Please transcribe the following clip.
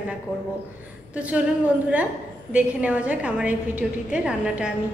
রান্না করব। তো চলুন বন্ধুরা, দেখে নেওয়া যাক আমার এই ভিডিওটিতে রান্নাটা আমি।